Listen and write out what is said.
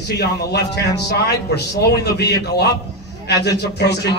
See on the left-hand side, we're slowing the vehicle up as it's approaching.